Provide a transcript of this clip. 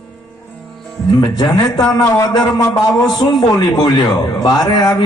જનેતાના ઓદરમાં બાવો શું બોલી બોલ્યો, બારે આવી.